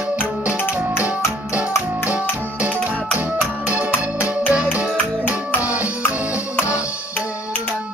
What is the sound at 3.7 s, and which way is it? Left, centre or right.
Music, right.